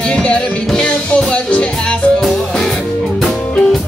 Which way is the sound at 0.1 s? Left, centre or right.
Left.